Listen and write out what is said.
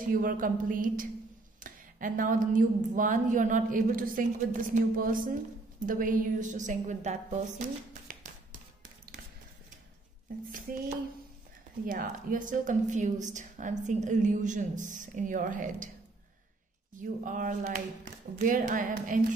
You were complete, and now the new one, you're not able to sync with this new person the way you used to sync with that person. Let's see. Yeah, you're still confused. I'm seeing illusions in your head. You are like, where I am entering.